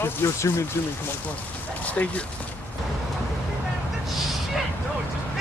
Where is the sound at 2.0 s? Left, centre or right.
Left.